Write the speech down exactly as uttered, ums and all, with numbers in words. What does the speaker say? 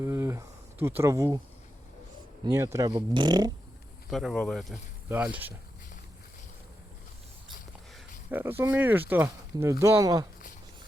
Ту траву. Ні, треба бррр, перевалити. Далі. Я розумію, що не вдома.